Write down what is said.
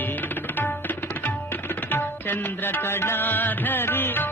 చంద్రకళాధరి.